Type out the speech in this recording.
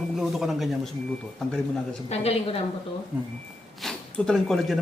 Magluto ka ng ganyan, gusto magluto, tanggalin mo na agad sa buto. Tanggalin ko na ang buto. Mm. So talagang collagen.